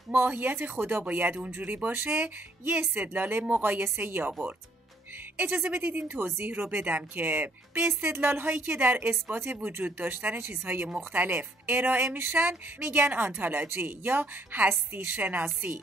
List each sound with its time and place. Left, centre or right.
0.1 s a woman's voice: right
4.3 s speech: right
5.4 s speech: right
6.1 s a woman's voice: right